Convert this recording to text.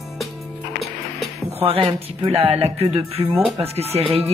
On croirait un petit peu la queue de plumeau parce que c'est rayé.